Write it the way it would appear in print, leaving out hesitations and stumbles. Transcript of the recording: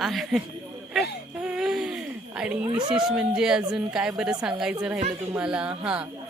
आणि विशेष म्हणजे अजून काय बरं सांगायचं राहिलं तुम्हाला, हां.